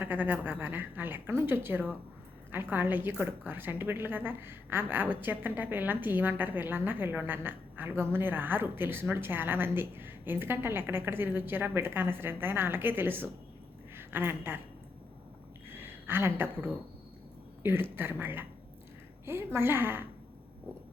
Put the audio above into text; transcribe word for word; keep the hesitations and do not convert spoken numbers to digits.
కదా గబగబాన. వాళ్ళు ఎక్కడి నుంచి వచ్చారో వాళ్ళ కాళ్ళు అయ్యి కడుక్కోరు, సంటి బిడ్డలు కదా. వచ్చేస్తుంటే ఆ పిల్లని తీయమంటారు, పిల్లన్నా పిల్లోడన్నా. వాళ్ళు గమ్ముని రారు, తెలిసిన వాళ్ళు చాలామంది. ఎందుకంటే వాళ్ళు ఎక్కడెక్కడ తిరిగి వచ్చారో ఆ బిడ్డకు అనసరం ఎంత అయినా వాళ్ళకే తెలుసు అని అంటారు. అలాంటప్పుడు ఏడుస్తారు మళ్ళా. ఏ మళ్ళా.